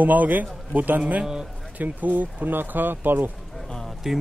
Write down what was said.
घुमाओगे भूटान में? थिम्पू, पुनाखा, पारो। हाँ, तीन।